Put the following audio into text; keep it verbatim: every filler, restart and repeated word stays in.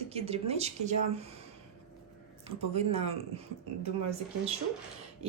Такі дрібнички я повинна, думаю, закінчу.